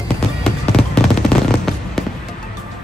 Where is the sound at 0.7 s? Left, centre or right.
Centre.